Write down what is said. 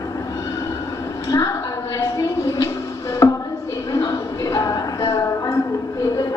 Now I will explain to you the problem statement of the one who created.